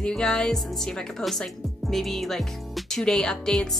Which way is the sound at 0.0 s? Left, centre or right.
Centre.